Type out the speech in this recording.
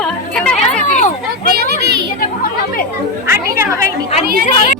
খেতে বসেছি। আর ডিজে হবে। আর ডিজে।